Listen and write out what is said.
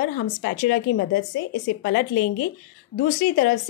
हम स्पैचुला की मदद से इसे पलट लेंगे। दूसरी तरफ।